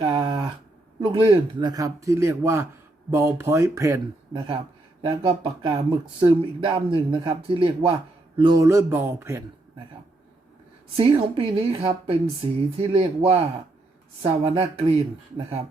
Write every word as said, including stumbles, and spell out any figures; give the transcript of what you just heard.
กาลูกลื่นนะครับที่เรียกว่า ballpoint pen นะครับ แล้วก็ปากกาหมึกซึมอีกด้ามหนึ่งนะครับ ที่เรียกว่า roller ball pen นะครับ สีของปีนี้ครับเป็นสีที่เรียกว่า Savanna Green นะครับ